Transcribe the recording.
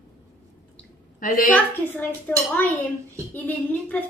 Allez. Sauf que ce restaurant, il est nul parce